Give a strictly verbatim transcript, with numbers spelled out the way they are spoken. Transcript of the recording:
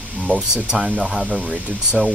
Most of the time they'll have a rigid cell.